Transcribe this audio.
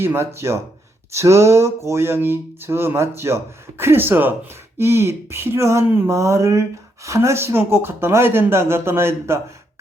맞죠? 저 고양이 저 맞죠? 그래서 이 필요한 말을 하나씩은 꼭 갖다 놔야 된다, 안 갖다 놔야 된다.